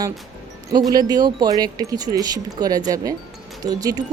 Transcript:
ওগুলো দিয়েও পরে একটা কিছু রেসিপি করা যাবে। তো যেটুকু।